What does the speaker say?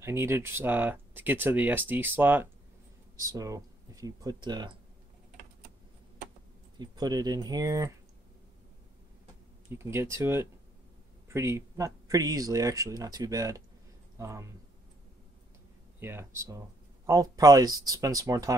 I needed to get to the SD slot. So if you put it in here, you can get to it pretty easily, actually, not too bad. Yeah, so I'll probably spend some more time.